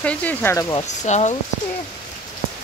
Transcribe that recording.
ହେଇଛି, ସିଆଡ଼େ ବର୍ଷା ହେଉଛି।